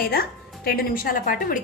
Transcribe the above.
లేదా 2 నిమిషాల పాటు.